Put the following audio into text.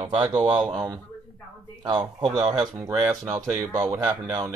If I go, I'll hopefully I'll have some graphs and I'll tell you about what happened down